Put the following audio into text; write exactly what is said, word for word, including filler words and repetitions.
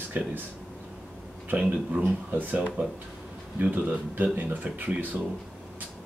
This cat is trying to groom herself, but due to the dirt in the factory, so.